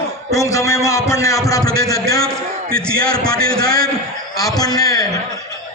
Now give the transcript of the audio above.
ટૂંક સમયમાં આપણને આપણા પ્રદેશ અધ્યક્ષ શ્રી CR Patil સાહેબ આપણને.